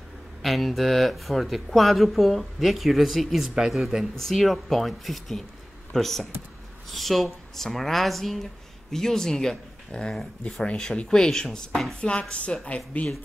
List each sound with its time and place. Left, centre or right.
0.4 s speech: centre
4.1 s speech: centre; by 13.1 s left